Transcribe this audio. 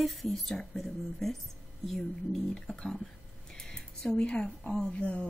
If you start with a Wovis, you need a comma. So we have although.